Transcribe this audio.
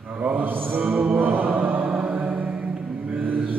Across the wide.